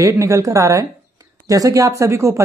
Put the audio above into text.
Date निकल कर आ रहा है। जैसे कि आप सभी को